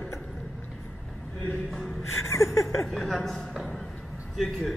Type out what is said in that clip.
18、19。